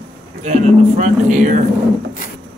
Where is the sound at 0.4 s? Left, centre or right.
Right.